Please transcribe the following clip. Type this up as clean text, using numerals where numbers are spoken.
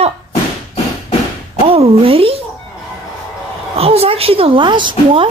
Already? I was actually the last one?